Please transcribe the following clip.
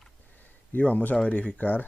Y vamos a verificar.